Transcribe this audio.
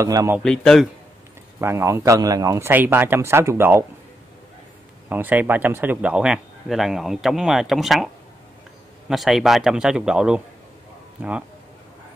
Là 1,4 ly và ngọn cần là ngọn xây 360 độ. Ngọn xây 360 độ ha. Đây là ngọn chống sắn. Nó xây 360 độ luôn. Đó.